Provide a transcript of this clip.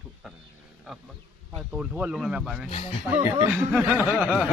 เอามา ไปตูนทวนลงเลยแบบไปไหม